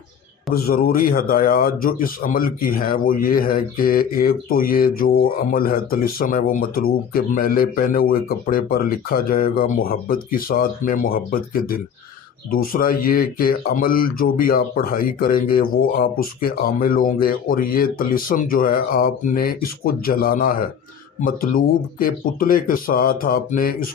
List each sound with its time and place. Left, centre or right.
0.7 s speech: left